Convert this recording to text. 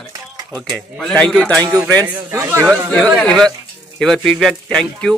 Okay, thank you, thank you friends. Your feedback, thank you.